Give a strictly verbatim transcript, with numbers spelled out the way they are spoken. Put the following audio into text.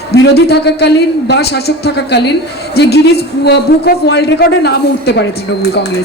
বিরোধী থাকাকালীন বা শাসক থাকাকালীন যে Guinness book of world রেকর্ডে নাম উঠতে পারে তৃণমূল কংগ্রেস।